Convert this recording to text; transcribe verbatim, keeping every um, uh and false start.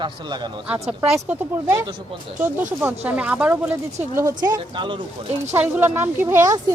Tassel লাগানো আছে। আচ্ছা, প্রাইস কত পড়বে? চোদ্দশো পঞ্চাশ। চোদ্দশো পঞ্চাশ। আমি আবারও বলে দিচ্ছি, এগুলো হচ্ছে এটা কালোর উপরে। এই শাড়িগুলোর নাম কি ভাইয়া?